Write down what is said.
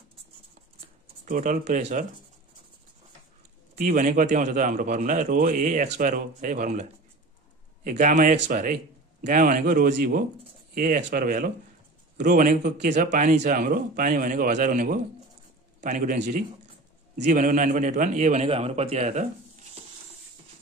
Total pressure P भनेको कति आउँछ त? हाम्रो formula rho A x bar हो है फर्मुला, ए गामा एक्स बार है। गामा भनेको रो जी भयो, ए एक्स बार भइहाल्यो। रो भनेको के छ? पानी छ हाम्रो, पानी भनेको 1000 हुने भयो पानीको डेन्सिटी। जी भनेको 9.81, ए भनेको हाम्रो कति आयो त?